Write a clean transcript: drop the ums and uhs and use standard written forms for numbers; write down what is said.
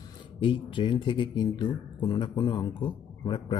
এই ট্রেন থেকে কিন্তু কোনো না কোনো অঙ্ক আমরা।